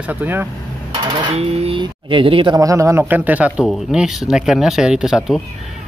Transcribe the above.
Satunya ada di. Oke, jadi kita akan pasang dengan noken T1. Ini nokennya seri T1.